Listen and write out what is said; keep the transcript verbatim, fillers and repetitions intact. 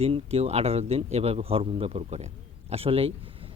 দিন, কেউ আঠারো দিন এভাবে হরমোন ব্যবহার করে। আসলেই।